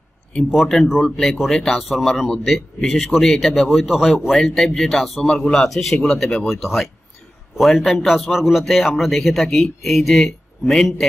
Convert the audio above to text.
Important role play করে ট্রান্সফরমারের মধ্যে। বিশেষ করে এটা ব্যবহৃত হয় অয়েল টাইপ যে ট্রান্সফরমারগুলো আছে সেগুলোতে ব্যবহৃত হয়। অয়েল টাইপ ট্রান্সফরমারগুলোতে আমরা দেখে থাকি এই যে মেইন।